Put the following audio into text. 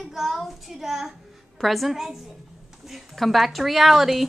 Go to the present. Present. Come back to reality.